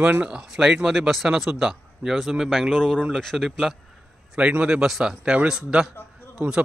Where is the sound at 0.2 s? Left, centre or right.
Centre.